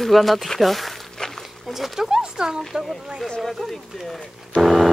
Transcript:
不安になってきた。ジェットコースター乗ったことないからわかんない。